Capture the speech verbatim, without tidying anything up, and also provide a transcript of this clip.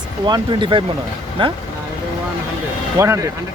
One twenty five মনে হয় না? One hundred. One hundred.